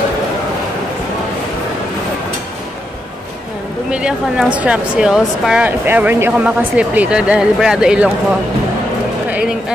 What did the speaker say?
Bumili ako ng Strepsils para if ever hindi ako makasleep later dahil barado ilong ko. Kaya.